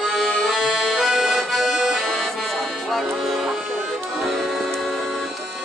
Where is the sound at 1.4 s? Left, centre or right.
Centre.